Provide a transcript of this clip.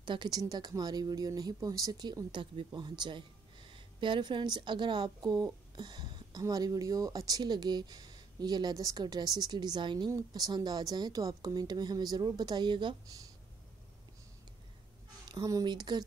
ताकि जिन तक हमारी वीडियो नहीं पहुंच सकी उन तक भी पहुंच जाए। प्यारे फ्रेंड्स, अगर आपको हमारी वीडियो अच्छी लगे, ये leather skirt dresses की डिज़ाइनिंग पसंद आ जाए तो आप कमेंट में हमें ज़रूर बताइएगा। हम उम्मीद करते